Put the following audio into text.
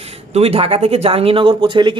তুমি ঢাকা থেকে জাহাঙ্গীরনগর পৌঁছাইলে।